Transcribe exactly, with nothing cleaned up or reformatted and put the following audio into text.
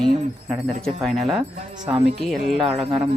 நடந்துருச்சு. ஃபைனலாக சாமிக்கு எல்லா அலங்காரம்.